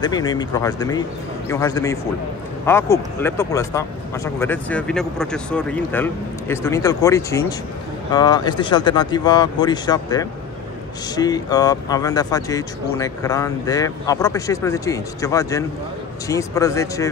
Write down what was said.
HDMI, nu e micro HDMI, e un HDMI full. Acum, laptopul ăsta, așa cum vedeți, vine cu procesor Intel, este un Intel Core i5, este și alternativa Core i7 și avem de-a face aici cu un ecran de aproape 16 inch, ceva gen 15,